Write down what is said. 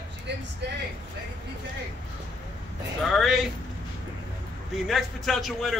She didn't stay. Lady PK. Sorry. The next potential winner.